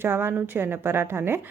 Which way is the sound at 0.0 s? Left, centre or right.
Right.